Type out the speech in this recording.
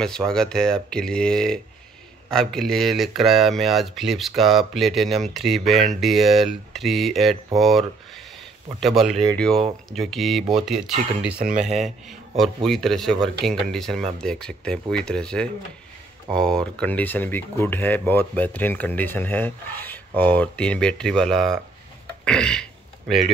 में स्वागत है आपके लिए लेकर आया मैं आज फिलिप्स का platinum 3 band DL384 portable radio, जो कि बहुत ही अच्छी कंडीशन में है और पूरी तरह से वर्किंग कंडीशन में आप देख सकते हैं पूरी तरह से, और कंडीशन भी गुड है, बहुत बेहतरीन कंडीशन है। और 3 बैटरी वाला रेडियो।